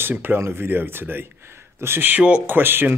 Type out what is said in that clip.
Simply on the video today. Just a short question.